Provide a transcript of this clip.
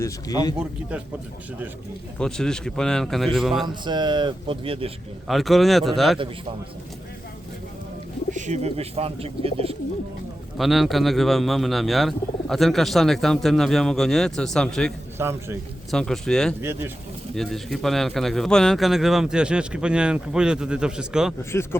Dyszki. Hamburki też po trzy dyszki. Po trzy dyszki, pana Janka nagrywamy. Wyszwance po dwie dyszki. Ale koroniate, tak? Koroniate wyszwance. Siwy wyszwanczyk dwie dyszki. Pana Janka nagrywamy, mamy namiar. A ten kasztanek tam, ten na białym ogonie, co samczyk, Samczyk co on kosztuje? dwie dyszki. Dwie dyszki, pana Janka nagrywa. Pana Janka nagrywamy te jaśniaczki, panie Janku, po ile tutaj to wszystko? To wszystko.